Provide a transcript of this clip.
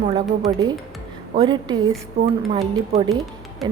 മുളക് പൊടി, 1 ടീസ്പൂൺ മല്ലിപ്പൊടി.